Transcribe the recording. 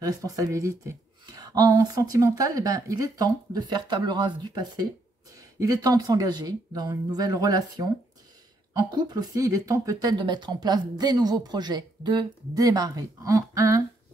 Responsabilité. En sentimental, eh ben, il est temps de faire table rase du passé. Il est temps de s'engager dans une nouvelle relation. En couple aussi, il est temps peut-être de mettre en place des nouveaux projets, de démarrer en un.